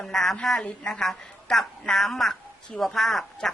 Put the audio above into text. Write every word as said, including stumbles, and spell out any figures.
มน้ำห้าลิตรนะคะ กับน้ำหมักชีวภาพจาก